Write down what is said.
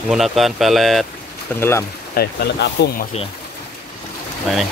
Menggunakan pelet tenggelam, pelet apung maksudnya. Nah ini.